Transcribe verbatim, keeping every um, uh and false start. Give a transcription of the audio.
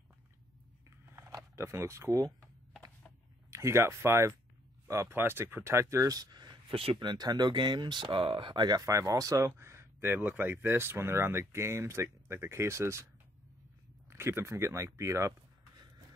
Definitely looks cool. He got five uh, plastic protectors for Super Nintendo games. Uh, I got five also. They look like this when they're on the games, they, like the cases. Keep them from getting like beat up.